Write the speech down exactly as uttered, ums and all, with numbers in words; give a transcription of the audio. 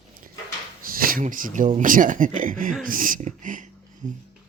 มันสิลงใช่.